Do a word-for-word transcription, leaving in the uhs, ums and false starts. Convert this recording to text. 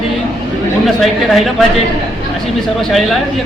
पूर्ण साहित्य राहिलं पाहिजे, अशी मी सर्व शाळेला.